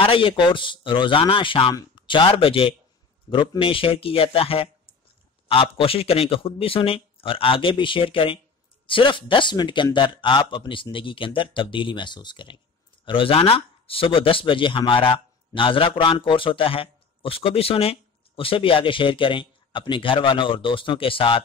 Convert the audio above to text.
हमारा ये कोर्स रोज़ाना शाम 4 बजे ग्रुप में शेयर किया जाता है। आप कोशिश करें कि ख़ुद भी सुनें और आगे भी शेयर करें। सिर्फ 10 मिनट के अंदर आप अपनी ज़िंदगी के अंदर तब्दीली महसूस करेंगे। रोज़ाना सुबह 10 बजे हमारा नाजरा कुरान कोर्स होता है, उसको भी सुनें, उसे भी आगे शेयर करें अपने घर वालों और दोस्तों के साथ।